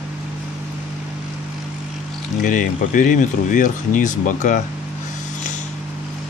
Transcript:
Греем по периметру, вверх, низ, бока.